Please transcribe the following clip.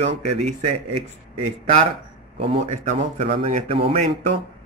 Que dice Start, como estamos observando en este momento.